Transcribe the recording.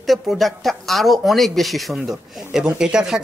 প্রোডাক্টটা আরো অনেক বেশি সুন্দর এবং এটা।